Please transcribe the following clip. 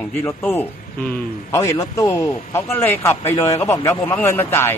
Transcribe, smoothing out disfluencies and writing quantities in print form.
ที่รถตู้ เขาเห็นรถตู้เขาก็เลยขับไปเลยเขาบอกเดี๋ยวผมเอาเงินมาจ่าย